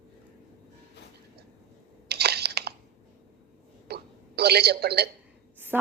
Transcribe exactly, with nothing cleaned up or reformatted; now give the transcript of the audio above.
మళ్ళీ చెప్పండి.